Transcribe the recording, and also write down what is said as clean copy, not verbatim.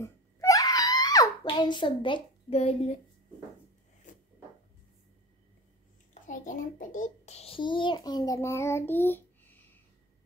Why I'm so bit good. So I'm gonna put it here in the melody.